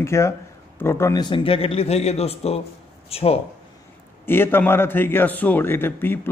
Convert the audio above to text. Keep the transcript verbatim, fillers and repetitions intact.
સંખ્યા, પ્રોટોનની સંખ્યા કેટલી થઈ ગઈ દોસ્તો? છ. એ તમારા થઈ ગયા સોળ, એટલે પી.